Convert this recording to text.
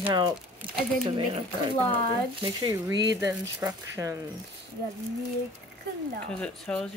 Help. And then you make a collage. Make sure you read the instructions. You gotta make a collage. Because it tells you.